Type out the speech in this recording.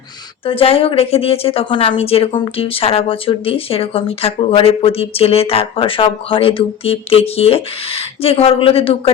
তো যাই হোক, রেখে দিয়েছে। তখন আমি যেরকমটি সারা বছর দিই সেরকমই ঠাকুর ঘরে প্রদীপ জেলে তারপর সব ঘরে ধূপ দ্বীপ দেখিয়ে, যে ঘরগুলোতে ধূপকাঠি।